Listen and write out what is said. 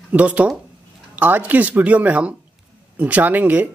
दोस्तों, आज की इस वीडियो में हम जानेंगे।